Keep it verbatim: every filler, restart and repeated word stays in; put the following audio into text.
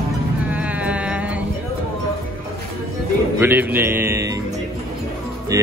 Hi. Good evening.